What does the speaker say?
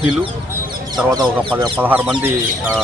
తర్వాత ఒక 16 మంది.